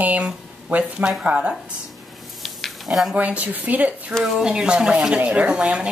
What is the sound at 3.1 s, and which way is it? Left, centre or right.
Speech, right.